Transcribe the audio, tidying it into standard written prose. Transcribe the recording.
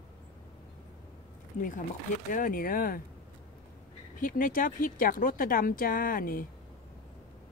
นี่ค่ะ บักเผ็ดเด้อ นี่เด้อ พริกนะจ๊ะ พริกจากรอตเตอร์ดัมจ้า นี่